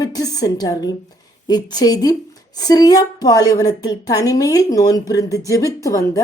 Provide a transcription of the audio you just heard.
பெற்று சென்றார்கள். இச்செய்தி சிரியா பாலைவனத்தில் தனிமையில் நோன்பிருந்து ஜெபித்து வந்த